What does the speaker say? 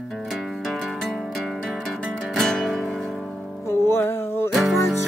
Well, if I